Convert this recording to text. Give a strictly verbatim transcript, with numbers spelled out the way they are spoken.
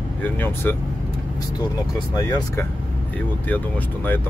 Вернемся в сторону Красноярска. И вот я думаю, что на этом